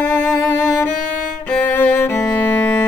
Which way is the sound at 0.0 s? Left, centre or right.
Left.